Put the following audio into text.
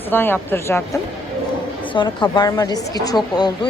Yaptıracaktım. Sonra kabarma riski çok oldu.